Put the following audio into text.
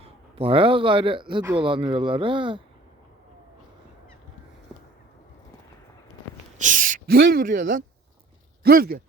Bayağı gayretli dolanıyorlar ha. Şşş, gel buraya lan. Gel gel.